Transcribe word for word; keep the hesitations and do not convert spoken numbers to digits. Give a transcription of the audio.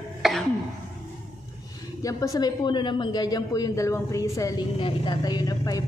Diyan po sa may puno ng mangga, diyan po yung dalawang pre-selling na itatayo na five.